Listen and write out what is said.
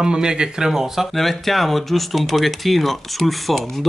Mamma mia che cremosa. Ne mettiamo giusto un pochettino sul fondo.